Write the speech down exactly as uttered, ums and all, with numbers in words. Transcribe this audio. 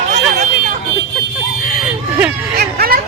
Colour.